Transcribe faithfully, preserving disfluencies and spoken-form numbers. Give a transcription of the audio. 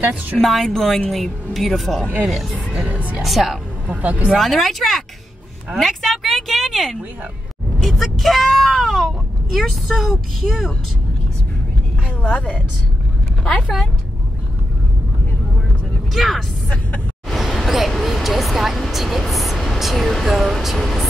That's true. Mind-blowingly beautiful. It is. It is, yeah. So, we'll focus we're on the right track. Uh, Next up, Grand Canyon. We hope. It's a cow! You're so cute. He's pretty. I love it. Bye, friend. It horns and everything. Yes! Okay, we've just gotten tickets to go to the